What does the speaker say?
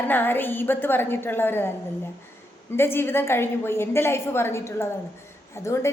ആരെ ഈപത്ത് പറഞ്ഞിട്ടുള്ളവരല്ല. എന്റെ ജീവിതം കഴിഞ്ഞു പോയി, എന്റെ ലൈഫ് പറഞ്ഞിട്ടുള്ളതാണ്. അതുകൊണ്ട്.